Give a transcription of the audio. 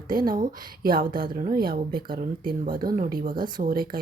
ನಾವು ಯಾವುದಾದ್ರೂ ಯಾವ ಬೇಕಾದ್ರೂ ತಿನ್ಬೋದು. ನೋಡಿ, ಇವಾಗ ಸೋರೆಕಾಯಿ.